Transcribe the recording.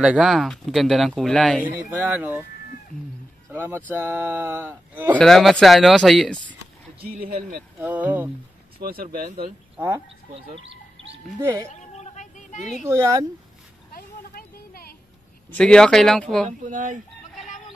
Talaga. Ganda ng kulay. Init pa yan, oh. Salamat sa Salamat sa ano, sa Geely helmet. Oo. Sponsor ba yan, tol? Ha? Sponsor? Hindi. Bili ko yan. Sige, okay lang po. Alam po, Nay.